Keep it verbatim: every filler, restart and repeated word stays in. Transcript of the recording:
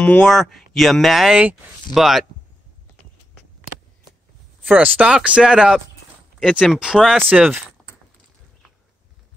More, you may, but for a stock setup, it's impressive.